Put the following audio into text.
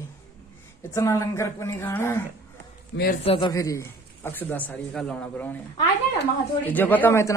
इतना लंगर को नहीं खाना मेरे तो फिर अक्षदा सारी का लाना पड़ोने। आ जाना वहाँ थोड़ी। जब पता मैं इतना।